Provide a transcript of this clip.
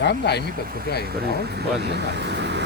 거 아닙니까? 솔직하게. 그래, 나올 수가 맞아. 없는 거 아닙니까?